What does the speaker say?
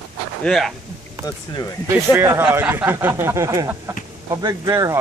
Yeah, let's do it. Big bear hug. A big bear hug.